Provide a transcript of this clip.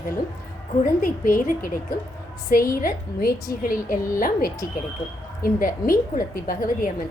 குழந்தை பேறு கிடைக்கும். செய்கிற முயற்சிகளில் எல்லாம் வெற்றி கிடைக்கும். இந்த மீன்குளத்தி பகவதி அம்மன்.